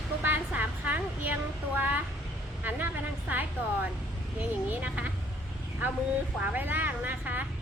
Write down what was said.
ครูบาล3 ครั้งเอียงตัว หันหน้าไปทางซ้ายก่อนเอียงอย่างนี้นะคะ เอามือขวาไว้ล่างนะคะ